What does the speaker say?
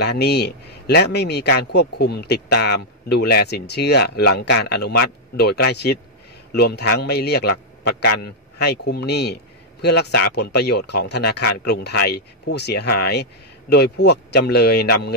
ระหนี้และไม่มีการควบคุมติดตามดูแลสินเชื่อหลังการอนุมัติโดยใกล้ชิด รวมทั้งไม่เรียกหลักประกันให้คุ้มหนี้เพื่อรักษาผลประโยชน์ของธนาคารกรุงไทยผู้เสียหายโดยพวกจำเลยนำเงิน